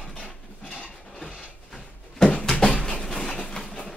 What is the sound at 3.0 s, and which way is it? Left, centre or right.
Train, centre.